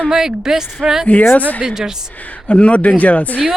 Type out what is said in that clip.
My best friend. Yes. It's not dangerous. Not dangerous. You.